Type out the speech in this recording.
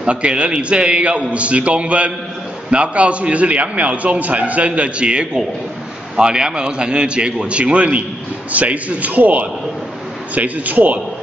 啊，给了你这一个50公分，然后告诉你是2秒钟产生的结果，啊，2秒钟产生的结果，请问你谁是错的？谁是错的？